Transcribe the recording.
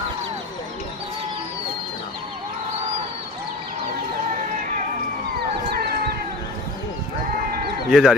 ये जा।